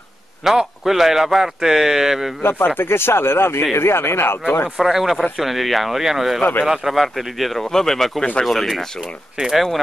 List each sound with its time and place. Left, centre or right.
0.4 s speech: centre
2.8 s speech: left
4.7 s speech: centre
7.6 s speech: centre
9.0 s speech: centre